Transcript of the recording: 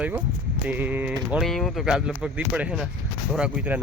આવ્યો તે મણી હું તો કે આજ લગભગ દીપડે હે ને ધોરા કુતરાને.